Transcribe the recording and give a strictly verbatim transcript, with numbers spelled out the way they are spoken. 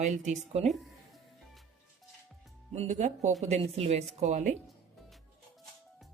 Oil తీసుకొని ముందుగా పోపు దినుసులు వేసుకోవాలి.